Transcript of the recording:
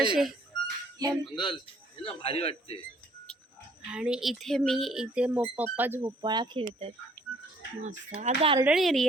असे. मंगल हे ना, भारी वाटते. आणि इथे मी, इथे मग पप्पा झोपाळा खेळतात. मस्त हा गार्डन एरिया.